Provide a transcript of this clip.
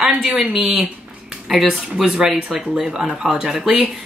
I'm doing me. I just was ready to like live unapologetically.